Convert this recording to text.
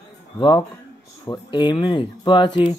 Walk voor 1 minuut. Party.